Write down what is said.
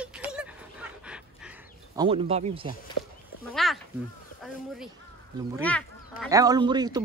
Ong mut bam i sia. Ma nga. Alu muri. Alu muri. Em, alu muri tu.